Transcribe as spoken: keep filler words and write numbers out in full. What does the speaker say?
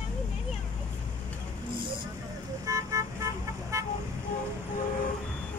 (no speech)